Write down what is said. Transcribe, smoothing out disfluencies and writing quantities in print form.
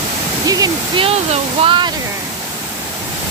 You can feel the water.